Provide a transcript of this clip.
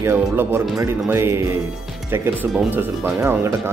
இங்கே உள்ளே போகிறதுக்கு முன்னாடி இந்த மாதிரி செக்கர்ஸு பவுன்சர்ஸ் இருப்பாங்க. அவங்ககிட்ட.